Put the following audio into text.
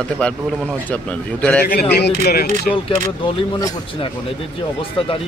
পারবে বলে মনে হচ্ছে আপনার? যেহেতু এরা একসঙ্গে বিরোধী দলকে আমরা দলই মনে করছি না এখন, এদের যে অবস্থা দাঁড়িয়ে।